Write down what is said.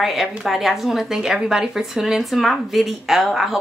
Alright everybody, I just want to thank everybody for tuning into my video. I hope